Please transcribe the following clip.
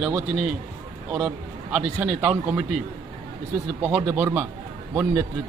Rogo chini oro Adisani town committee, especially Pohor Debbarma, boni netritwo.